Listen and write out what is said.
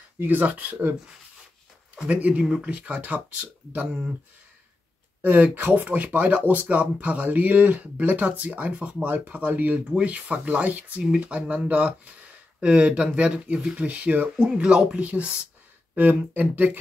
Wie gesagt, wenn ihr die Möglichkeit habt, dann kauft euch beide Ausgaben parallel, blättert sie einfach mal parallel durch, vergleicht sie miteinander, dann werdet ihr wirklich Unglaubliches entdecken.